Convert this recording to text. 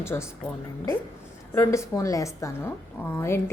కొంచెం స్పూన్ అండి, 2 స్పూన్లు వేస్తాను.